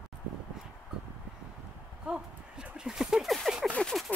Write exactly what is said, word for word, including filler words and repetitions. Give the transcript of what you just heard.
Go.